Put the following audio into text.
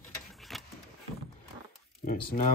All right, so now